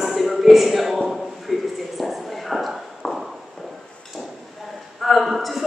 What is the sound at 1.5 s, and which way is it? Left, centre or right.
Speech, centre.